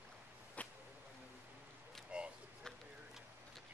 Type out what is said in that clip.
Awesome.